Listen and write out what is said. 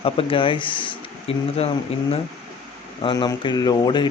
അപ്പോൾ ഗായ്സ്, ഇന്ന് നമുക്ക് ലോഡ്.